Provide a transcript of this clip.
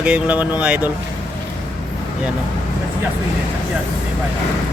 Yung laman mga idol. Ayan o.